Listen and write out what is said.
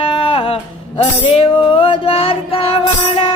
અરે ઓ દ્વારકા વાળા.